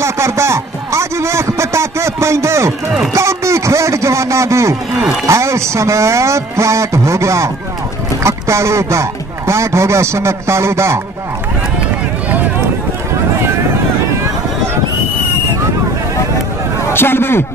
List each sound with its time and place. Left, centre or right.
0.0 s a sound: right
5.2 s speech: right
16.9 s a man's voice: left